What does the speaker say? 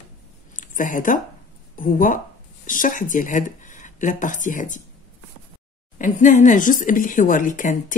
فهذا هو الشرح ديال هاد la partie هادي. عندنا هنا جزء من الحوار اللي كان.